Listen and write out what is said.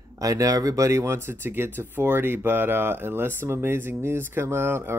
I know everybody wants it to get to 40, but unless some amazing news come out or